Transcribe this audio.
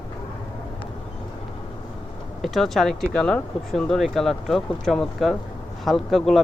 এটা হচ্ছে আরেকটি কালার, খুব সুন্দর। এই কালারটাও খুব চমৎকার, হালকা গোলাপি।